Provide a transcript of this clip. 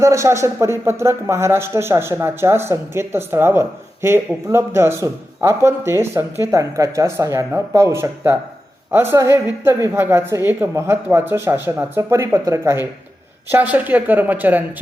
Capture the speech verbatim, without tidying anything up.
सदर शासन परिपत्रक महाराष्ट्र शासनाच्या संकेतस्थळावर हे उपलब्ध असून आपण ते संकेतांकाच्या सहाय्यानं पाहू शकता. असं हे वित्त विभागाचं एक महत्त्वाचं शासनाचं परिपत्रक आहे. शासकीय कर्मचाऱ्यांच्या.